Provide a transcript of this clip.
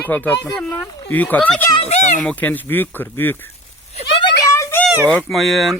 Al tatlım. Tamam. Büyük at içine. Tamam, o kendisi büyük kır, büyük. Baba geldi. Korkmayın.